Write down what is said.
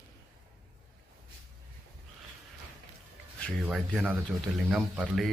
Shri Vaidyanatha Jyotirlingam, Parli,